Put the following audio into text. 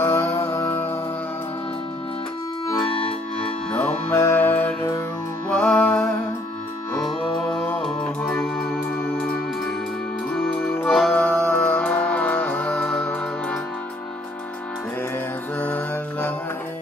No matter what or who you are, there's a light.